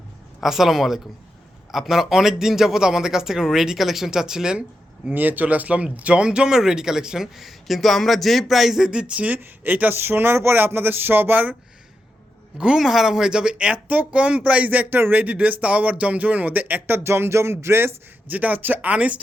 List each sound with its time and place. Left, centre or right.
0.4 s speech: centre
5.1 s speech: right; by 8.9 s centre
8.9 s speech: centre
9.2 s speech: right
9.9 s a sound: right
10.6 s a sound: right
12.5 s speech: centre
12.8 s speech: centre; by 14.8 s right
14.8 s a sound: right
15.2 s speech: right
18.3 s speech: right